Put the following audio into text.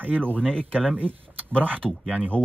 إيه الأغنية، إيه الكلام، إيه، براحته يعني هو.